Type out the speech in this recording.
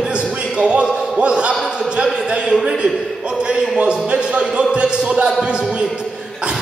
This week, or what's happening to Germany? Then you read it. Okay, you must make sure you don't take soda this week.